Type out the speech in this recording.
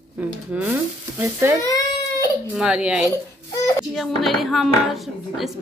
Էս էլ Մարիային։ Եղուների համար էս։